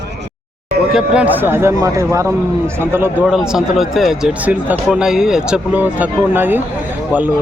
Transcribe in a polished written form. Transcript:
Okay friends, అదనమాట ఈ వారం సంతలో దూడల సంతలో అయితే జెర్సీలు తక్కువ ఉన్నాయి, హెచ్ఎఫ్లు తక్కువ ఉన్నాయి. వాళ్ళు.